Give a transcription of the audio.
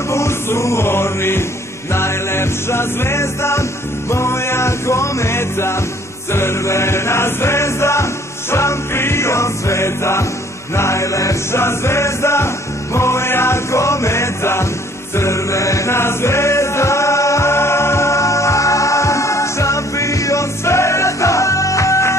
Su oni, najlepša zvezda, moja kometa, Crvena zvezda, šampion sveta. Najlepša zvezda, moja kometa, Crvena zvezda, šampion sveta.